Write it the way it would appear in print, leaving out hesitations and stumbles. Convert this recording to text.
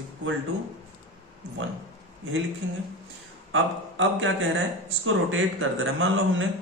equal to 1, यही लिखेंगे। अब क्या कह रहा है, इसको रोटेट कर दे रहा है। मान लो हमने